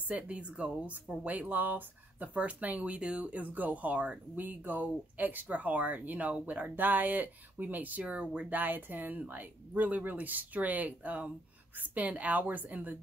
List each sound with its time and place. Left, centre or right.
0.1 s speech: right
3.0 s speech: right
8.5 s speech: right